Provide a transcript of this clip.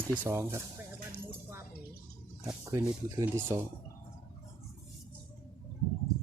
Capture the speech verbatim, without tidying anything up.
ที่สองครับ ครับคืนนี้เป็นคืนที่สอง